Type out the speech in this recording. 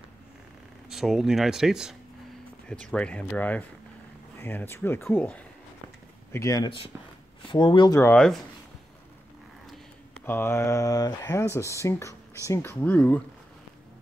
Sold in the United States. It's right-hand drive, and it's really cool. Again, it's four-wheel drive. Has a Syncru.